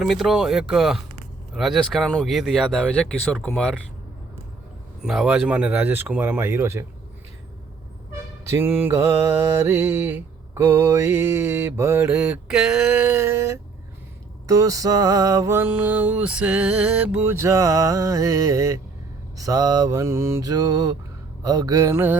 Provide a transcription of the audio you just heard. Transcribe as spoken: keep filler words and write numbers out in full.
મિત્રો, એક રાજેશ ખન્નાનું ગીત યાદ આવે છે, કિશોર કુમારના અવાજમાં અને રાજેશ કુમાર આમાં હીરો છે. ચિંગારી કોઈ ભડકે તો સાવન ઉસે બુઝાએ, સાવન જો અગન.